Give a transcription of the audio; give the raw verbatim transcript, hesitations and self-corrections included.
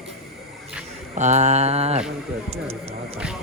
ปาด มันเกิดเพื่อนสาว